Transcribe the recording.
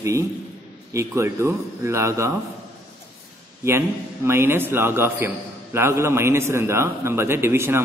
V equal to log of n minus log of m. லாகில் minus இருந்தால் நம்ம அதை டிவிஷனாக.